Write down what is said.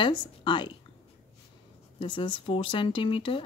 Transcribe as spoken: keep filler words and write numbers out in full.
As I. This is four centimeter.